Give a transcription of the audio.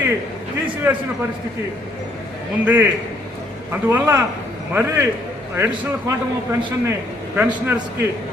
తీసివేసిన పరిస్థితి ఉంది. అందువల్ల మరి additional quantum of పెన్షన్ని పెన్షనర్స్కి.